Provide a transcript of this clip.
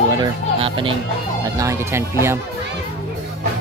Weather happening at 9 to 10 p.m.